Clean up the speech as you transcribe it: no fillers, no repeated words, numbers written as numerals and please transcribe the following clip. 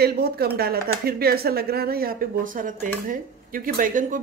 तेल बहुत कम डाला था, फिर भी ऐसा लग रहा है ना यहाँ पे बहुत सारा तेल है, क्योंकि बैगन को।